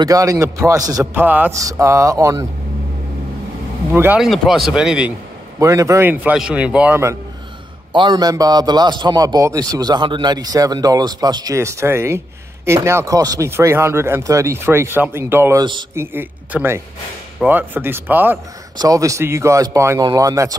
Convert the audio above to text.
Regarding the prices of parts, regarding the price of anything, we're in a very inflationary environment. I remember the last time I bought this, it was $187 plus GST. It now costs me $333 something dollars to me, right, for this part. So obviously you guys buying online, that's